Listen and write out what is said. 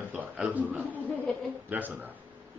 Thought. That was enough. That's enough.